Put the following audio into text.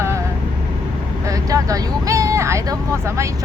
Coj cov yus me aiv tuaj muag xav maj ib.